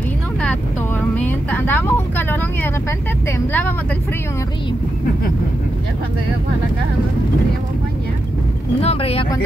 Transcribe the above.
Vino una tormenta, andábamos un calorón y de repente temblábamos del frío en el río. Ya cuando llegamos a la casa no nos queríamos bañar. No, hombre, ya cuando